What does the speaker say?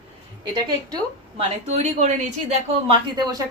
এটাকে একটু মানে তৈরি করে নিয়েছি। দেখো মাটিতে বসে।